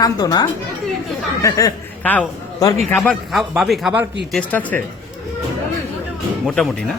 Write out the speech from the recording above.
শান্ত না? খাও। তোর কি খাবার ভাবি, খাবার কি টেস্ট আছে? মোটামুটি না?